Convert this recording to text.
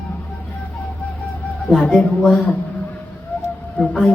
หลานได้รู้ว่า หลวงอ้าย